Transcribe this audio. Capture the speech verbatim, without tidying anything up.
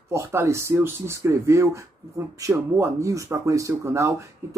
Fortaleceu, se inscreveu, chamou amigos para conhecer o canal. Então,